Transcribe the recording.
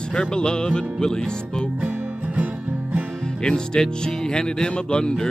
Her beloved Willie spoke. Instead, she handed him a blunder.